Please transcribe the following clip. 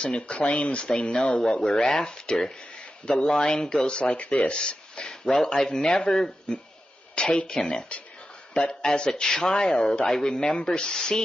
Who claims they know what we're after, the line goes like this. Well, I've never taken it, but as a child I remember seeing